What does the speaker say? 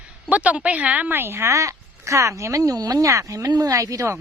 บ่ต้องไปหาไม้หาค้างให้มันยุ่งมันยากให้มันเมื่อยพี่น้อง